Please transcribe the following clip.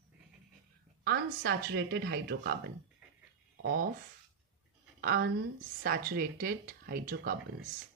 unsaturated hydrocarbon, of unsaturated hydrocarbons.